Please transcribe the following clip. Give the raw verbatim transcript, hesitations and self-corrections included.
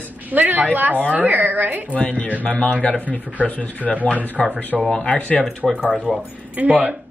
Literally Type R last year, right? Lanyard. My mom got it for me for Christmas because I've wanted this car for so long. I actually have a toy car as well. Mm-hmm. But